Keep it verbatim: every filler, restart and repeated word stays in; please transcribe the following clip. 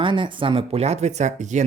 Мене саме полядвиця є.